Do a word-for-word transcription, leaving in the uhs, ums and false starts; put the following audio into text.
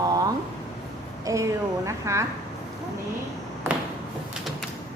อง เอวนะคะ ตัวนี้